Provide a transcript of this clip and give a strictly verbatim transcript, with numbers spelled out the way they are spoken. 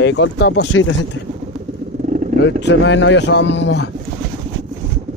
Ei kottaapa siitä sitten. Nyt se meinaa jo sammua.